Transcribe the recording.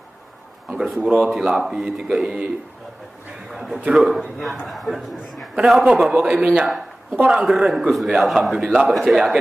Angger suro dilapi, dikai jeruk. Kenapa bapak kayak minyak? Engko ora gereng, Gus. Ya alhamdulillah kok yakin.